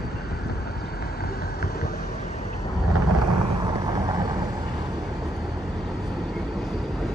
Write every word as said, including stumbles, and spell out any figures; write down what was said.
(no speech)